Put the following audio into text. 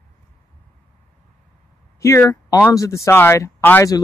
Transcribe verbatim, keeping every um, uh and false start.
Here, arms at the side, eyes are